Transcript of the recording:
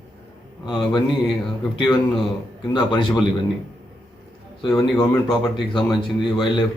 ఇవన్నీ 51 కింద పనిషబుల్ ఇవన్నీ. సో ఇవన్నీ గవర్నమెంట్ ప్రాపర్టీకి సంబంధించింది, వైల్డ్ లైఫ్.